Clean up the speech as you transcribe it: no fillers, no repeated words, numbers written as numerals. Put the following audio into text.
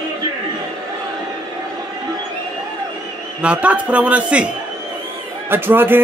Now that's what I want to see. A draw game.